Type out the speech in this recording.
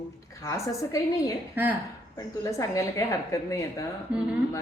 खास असं काही नाहीये, पण तुला सांगायला काही हरकत नाही आता.